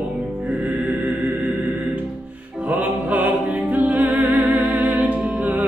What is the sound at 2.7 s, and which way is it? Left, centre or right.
Music, right.